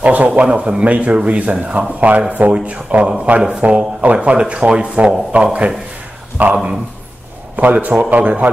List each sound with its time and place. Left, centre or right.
0.0 s a man's voice: right